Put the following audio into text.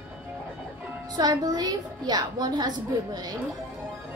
So I believe, yeah, one has a boomerang.